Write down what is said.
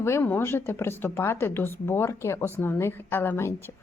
Ви можете приступати до зборки основних елементів.